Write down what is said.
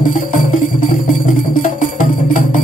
(no speech)